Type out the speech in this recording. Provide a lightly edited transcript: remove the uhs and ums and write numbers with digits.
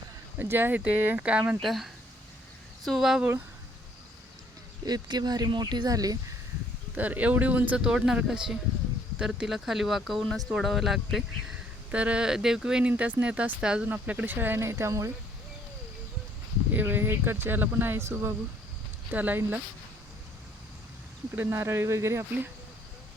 जे आहे ते काय म्हणता सुबाबूळ इतकी भारी मोठी झाली, तर एवढी उंच तोडणार कशी, तर तिला खाली वाकवूनच तोडावं लागते. तर देवकी वहिनी त्याच नेत असते, अजून आपल्याकडे शेळ्या नाही त्यामुळे. हे इकडच्याला पण आहे सुबाबूळ त्या लाईनला. इकडे नारळी वगैरे आपली.